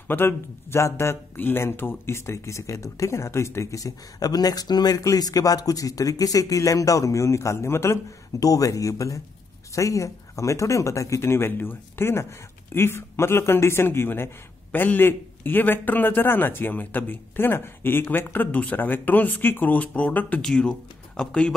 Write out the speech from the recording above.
मतलब ज्यादा लेंथ हो, इस तरीके से कह दो, ठीक है ना। तो इस तरीके से अब नेक्स्ट न्यूमेरिकल इसके बाद कुछ इस तरीके से कि लैम्डा और म्यू निकालने, मतलब दो वेरिएबल है, सही है, हमें थोड़ी पता कितनी वैल्यू है, ठीक है ना। इफ मतलब कंडीशन गिवन है, पहले ये वेक्टर नजर आना चाहिए हमें तभी, ठीक है ना, एक वेक्टर दूसरा वेक्टर उसकी cross product zero. अब कई